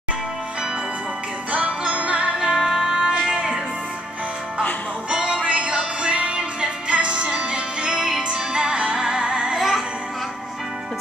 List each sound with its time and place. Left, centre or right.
1.5 s music: right
2.3 s music: centre
5.1 s music: right
9.6 s music: centre